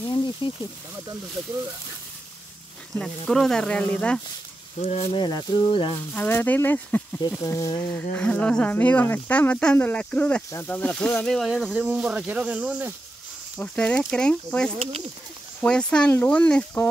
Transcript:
Bien difícil. Me está matando esta cruda. La cruda realidad. Cúrame la cruda. A ver, diles. A los amigos, me está matando la cruda. Está matando la cruda, amigo. Ayer nos fuimos un borracherón el lunes. ¿Ustedes creen? Pues fue San Lunes.